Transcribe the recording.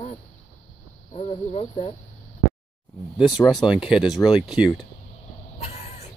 I don't know who wrote that. This wrestling kid is really cute.